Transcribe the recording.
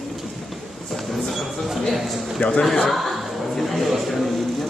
Ja, dann ist.